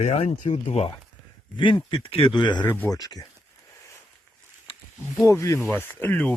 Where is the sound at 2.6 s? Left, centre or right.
Left.